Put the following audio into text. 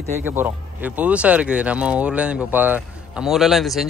தேய்க்க போகிறோம். இது புதுசாக இருக்குது நம்ம ஊரில். இப்போ நம்ம ஊர்லலாம் இது செஞ்சு.